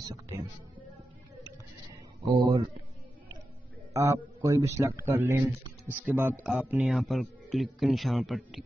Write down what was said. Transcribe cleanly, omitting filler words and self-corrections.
सकते हैं और आप कोई भी सिलेक्ट कर लें। इसके बाद आपने यहाँ पर क्लिक के निशान पर टिक।